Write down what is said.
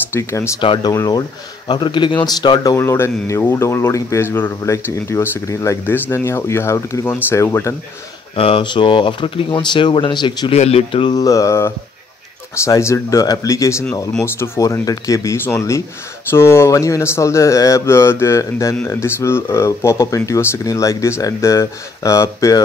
Tick and start download. After clicking on start download, a new downloading page will reflect into your screen like this. Then you have to click on save button. So after clicking on save button, it's actually a little sized application, almost 400 KBs only. So when you install the app, then this will pop up into your screen like this, and the